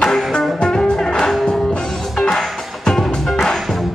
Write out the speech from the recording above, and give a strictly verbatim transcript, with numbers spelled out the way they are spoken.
(no speech)